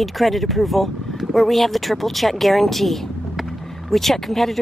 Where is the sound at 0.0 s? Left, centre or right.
Centre.